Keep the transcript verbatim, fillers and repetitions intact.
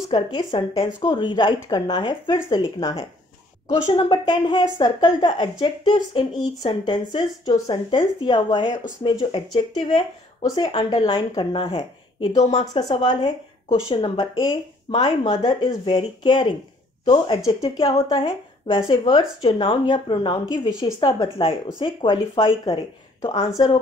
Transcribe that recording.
करके सेंटेंस को रीराइट करना है, फिर से लिखना है। Question number ten है, circle the adjectives in each sentences. जो सेंटेंस दिया हुआ है उसमें जो एडजेक्टिव है उसे अंडरलाइन करना है। ये दो मार्क्स का सवाल है। Question number A, my mother is very caring. तो एडजेक्टिव क्या होता है? वैसे वर्ड्स जो नाउन या प्रोनाउन की विशेषता बतलाए, उसे क्वालिफाई करे। तो आंसर होगा।